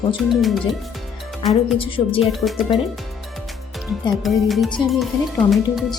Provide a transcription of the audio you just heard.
পছন্দ অনুযায়ী আরও কিছু সবজি অ্যাড করতে পারেন। তারপরে দিয়ে দিচ্ছি আমি এখানে টমেটো কুচি।